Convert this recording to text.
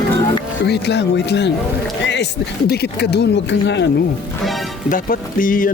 Wait lang, wait lang. Eh, dikit ka dun, wag kang ano. Dapat.